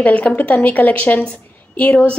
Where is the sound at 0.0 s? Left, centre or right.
Left.